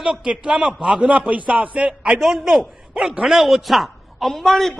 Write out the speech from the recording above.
તો કેટલામાં ભાગના પૈસા હશે, I don't know, પણ ઘણા ઓછા. અંબાણી.